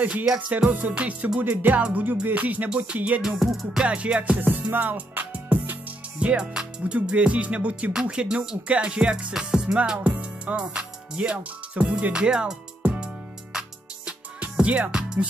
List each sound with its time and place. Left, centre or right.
0.0 s music: centre
0.7 s music: right
3.2 s music: centre
3.8 s music: right
4.4 s music: right
6.1 s music: right
7.9 s music: centre
12.1 s music: centre